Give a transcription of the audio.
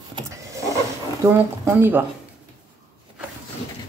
Donc, on y va.